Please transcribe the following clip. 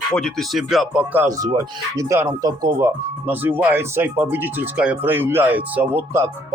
Ходит и себя показывает. Недаром такого называется и победительская проявляется. Вот так.